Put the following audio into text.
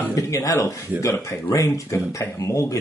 Being an adult. You've got to pay rent, you've got to pay a mortgage.